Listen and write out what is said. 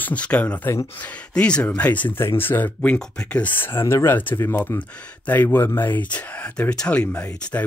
And scone, I think. These are amazing things, winklepickers, and they're relatively modern. They were made, they're Italian made. They